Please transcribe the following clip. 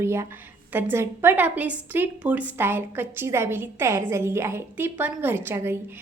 तर झटपट आपली street food style कच्ची दाबेली तयार झालेली आहे, ती पण घरच्या घरी.